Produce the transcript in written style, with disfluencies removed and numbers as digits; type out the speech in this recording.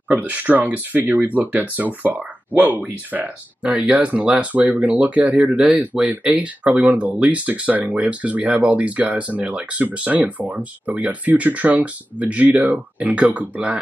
Probably the strongest figure we've looked at so far. Whoa, he's fast. All right, you guys, and the last wave we're going to look at here today is Wave 8. Probably one of the least exciting waves because we have all these guys in their like Super Saiyan forms. But we got Future Trunks, Vegito, and Goku Black.